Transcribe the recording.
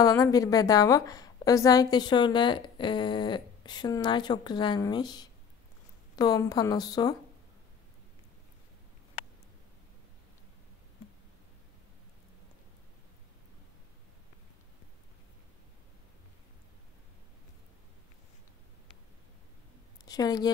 Alana bir bedava. Özellikle şöyle şunlar çok güzelmiş. Doğum panosu. Şöyle.